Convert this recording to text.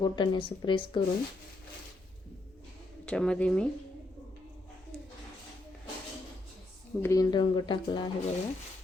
बोटाने असं प्रेस करून त्याच्यामध्ये मी ग्रीन रंग टाकला आहे बघा.